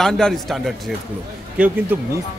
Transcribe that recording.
standard ড্রেসগুলো কেউ কিন্তু মিস